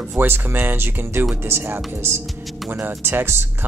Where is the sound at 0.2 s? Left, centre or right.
Right.